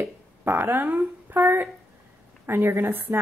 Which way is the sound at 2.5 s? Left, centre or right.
Right.